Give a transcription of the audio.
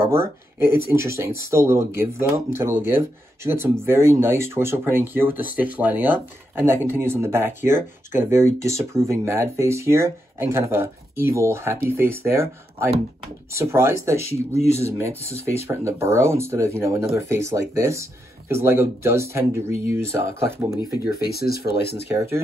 Rubber. It's interesting. It's still a little give, though. It's got a little give. She's got some very nice torso printing here with the stitch lining up, and that continues on the back here. She's got a very disapproving mad face here and kind of a evil happy face there. I'm surprised that she reuses Mantis's face print in the burrow instead of, you know, another face like this, because LEGO does tend to reuse collectible minifigure faces for licensed characters.